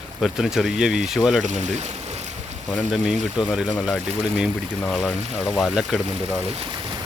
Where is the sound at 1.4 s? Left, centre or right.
Right.